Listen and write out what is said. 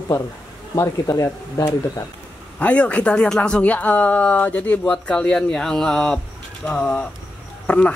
Super. Mari kita lihat dari dekat. Ayo kita lihat langsung ya. Jadi buat kalian yang pernah